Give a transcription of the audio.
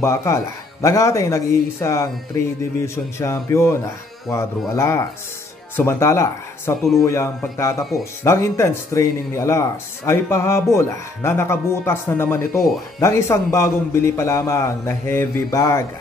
Bakal ng ating nag-iisang 3 Division Champion, Quadro Alas. Samantala, sa tuluyang pagtatapos ng intense training ni Alas ay pahabol na nakabutas na naman ito ng isang bagong bili pa lamang na heavy bag.